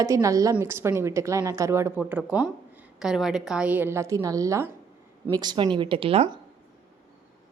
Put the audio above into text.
எல்லாத்தையும் நல்லா மிக்ஸ் பண்ணி விட்டுக்கலாம். ஏன்னா கருவாடு போட்டிருக்கோம். கருவாடு காய் எல்லாத்தையும் நல்லா மிக்ஸ் பண்ணி விட்டுக்கலாம்.